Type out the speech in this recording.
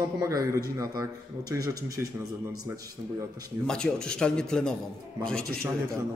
No, pomaga mi rodzina, tak. No, część rzeczy musieliśmy na zewnątrz zlecić, no bo ja też nie. Macie oczyszczalnię tlenową. Mamy oczyszczalnię tlenową.